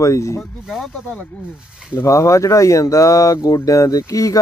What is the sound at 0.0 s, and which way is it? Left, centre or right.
Speech, left.